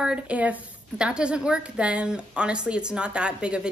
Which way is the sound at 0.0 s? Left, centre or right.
Centre.